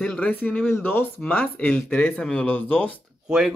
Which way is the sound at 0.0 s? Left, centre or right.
Centre.